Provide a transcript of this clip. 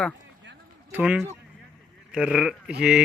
इथून तर हे.